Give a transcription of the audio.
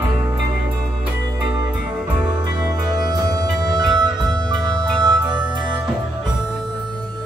(no speech)